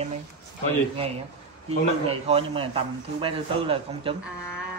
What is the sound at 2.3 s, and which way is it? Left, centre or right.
A man's voice, centre.